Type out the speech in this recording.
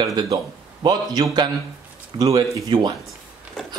The dome, but you can glue it if you want.